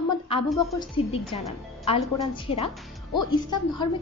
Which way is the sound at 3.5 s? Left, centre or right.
Centre.